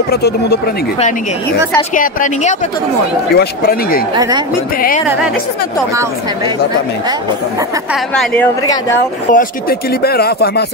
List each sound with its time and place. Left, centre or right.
0.1 s speech: left
2.0 s speech: left
4.1 s speech: centre
4.7 s speech: left
7.9 s a woman's voice: centre
9.3 s speech: left